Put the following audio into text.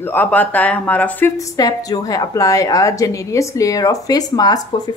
अब आता है हमारा फिफ्थ स्टेप जो है apply a generous layer of face mask for